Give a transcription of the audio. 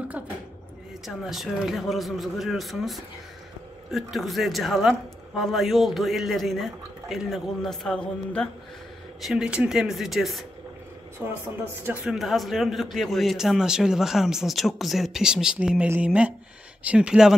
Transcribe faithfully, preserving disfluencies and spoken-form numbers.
Kapat. Evet canlar, şöyle horozumuzu görüyorsunuz. Öttü güzelce halam. Vallahi yoldu ellerine. Eline koluna sağlık onun da. Şimdi içini temizleyeceğiz. Sonrasında sıcak suyumu da hazırlıyorum. Düdüklüye koyacağız. Evet canlar, şöyle bakar mısınız? Çok güzel pişmiş lime lime. Şimdi pilavın